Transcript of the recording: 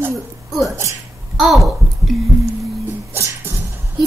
Oh.